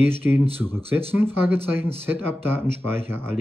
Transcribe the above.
Stehen zurücksetzen, Fragezeichen, Setup, Datenspeicher, alle.